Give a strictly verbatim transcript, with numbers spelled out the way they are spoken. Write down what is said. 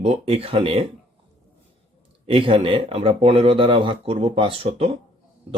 এখানে এখানে আমরা পনেরো দ্বারা ভাগ করব পাঁচশত।